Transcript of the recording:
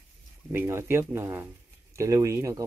Mình nói tiếp là cái lưu ý là các.